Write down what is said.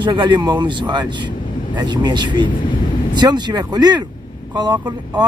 Jogar limão nos olhos das minhas filhas. Se eu não tiver colírio, coloco.